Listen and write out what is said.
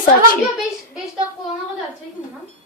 Açayım. 5 dakika olana kadar çekin lan.